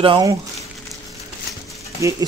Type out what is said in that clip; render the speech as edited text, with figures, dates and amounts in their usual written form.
रहा हूँ ये।